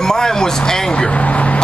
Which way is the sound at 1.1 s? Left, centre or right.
Left.